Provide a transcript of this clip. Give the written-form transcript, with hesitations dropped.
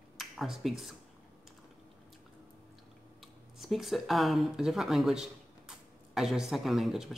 Or speaks a different language as your second language, but